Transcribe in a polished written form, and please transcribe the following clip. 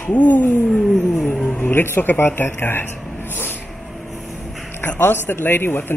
Ooh, let's talk about that, guys. I asked that lady what the